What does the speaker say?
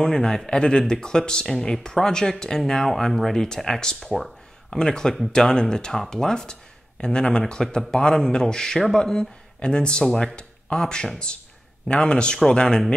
And I've edited the clips in a project, and now I'm ready to export. I'm going to click Done in the top left, and then I'm going to click the bottom middle share button and then select Options. Now I'm going to scroll down and